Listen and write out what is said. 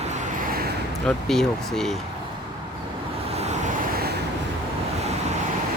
รถปี 64